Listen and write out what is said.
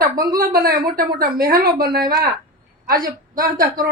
બંગલા બનાવ્યા, મોટા મોટા મહેલો બનાવ્યા. આજે 10-10 કરોડ.